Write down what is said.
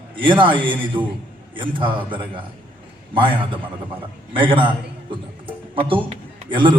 ಏನಿದು ಎಂಥ ಬೆರಗ ಮಾಯಾದ ಮನದ ಮರ, ಮೇಘನಾ ಕುಂದಾಪುರ ಮತ್ತು ಎಲ್ಲರೂ.